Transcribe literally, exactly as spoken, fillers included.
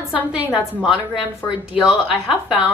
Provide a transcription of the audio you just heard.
Something that's monogrammed for a deal, I have found.